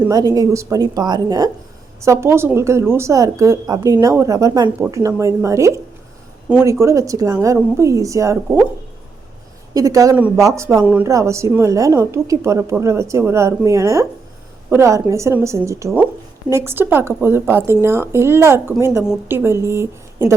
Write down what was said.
இது மாதிரி நீங்கள் யூஸ் பண்ணி பாருங்கள். சப்போஸ் உங்களுக்கு இது லூஸாக இருக்குது அப்படின்னா ஒரு ரப்பர் பேண்ட் போட்டு நம்ம இது மாதிரி மூடி கூட வச்சுக்கலாங்க. ரொம்ப ஈஸியாக இருக்கும். இதுக்காக நம்ம பாக்ஸ் வாங்கணுன்ற அவசியமும் இல்லை. நம்ம தூக்கி போகிற பொருளை வச்சு ஒரு அருமையான ஒரு ஆர்கனைசர் நம்ம செஞ்சிட்டோம். நெக்ஸ்ட்டு பார்க்க போது பார்த்திங்கன்னா எல்லாருக்குமே இந்த முட்டி வலி, இந்த